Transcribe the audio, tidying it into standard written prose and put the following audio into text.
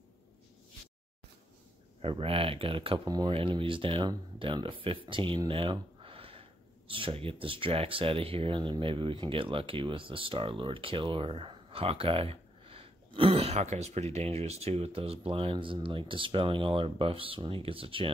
Alright, got a couple more enemies down to 15 now. Let's try to get this Drax out of here, and then maybe we can get lucky with the Star-Lord kill or Hawkeye. Hawkeye's pretty dangerous too with those blinds and like dispelling all our buffs when he gets a chance.